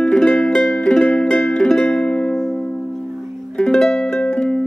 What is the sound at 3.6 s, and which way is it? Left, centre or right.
Music, centre.